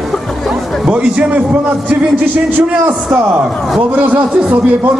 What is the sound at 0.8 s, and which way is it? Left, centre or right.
Speech, right.